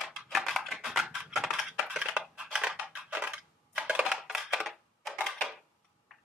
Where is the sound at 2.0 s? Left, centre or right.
Centre.